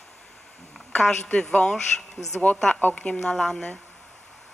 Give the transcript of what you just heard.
Każdy wąż złota ogniem nalany.